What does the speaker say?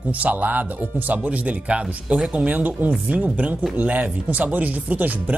Com salada ou com sabores delicados, eu recomendo um vinho branco leve, com sabores de frutas brancas.